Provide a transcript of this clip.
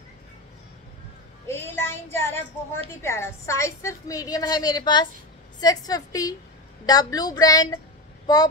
ए line जा रहा है, बहुत ही प्यारा। साइज सिर्फ मीडियम है मेरे पास। 650 W brand.